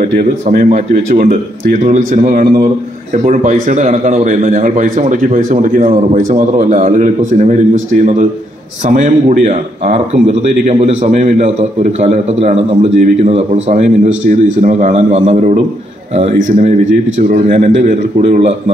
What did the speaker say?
പറ്റിയത്. സമയം മാറ്റി വെച്ചുകൊണ്ട് തിയേറ്ററുകളിൽ സിനിമ കാണുന്നവർ എപ്പോഴും പൈസയുടെ കണക്കാണ് പറയുന്നത്. ഞങ്ങൾ പൈസ മുടക്കി പൈസ മുടക്കി എന്നാണ് പറയുന്നത്. പൈസ മാത്രമല്ല, ആളുകൾ ഇപ്പോൾ സിനിമയിൽ ഇൻവെസ്റ്റ് ചെയ്യുന്നത് സമയം കൂടിയാണ്. ആർക്കും വെറുതെ ഇരിക്കാൻ പോലും സമയമില്ലാത്ത ഒരു കാലഘട്ടത്തിലാണ് നമ്മൾ ജീവിക്കുന്നത്. അപ്പോൾ സമയം ഇൻവെസ്റ്റ് ചെയ്ത് ഈ സിനിമ കാണാൻ വന്നവരോടും ഈ സിനിമയെ വിജയിപ്പിച്ചവരോടും ഞാൻ എന്റെ പേരിൽ കൂടെയുള്ള.